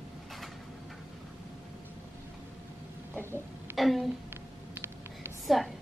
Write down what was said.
There we go. So.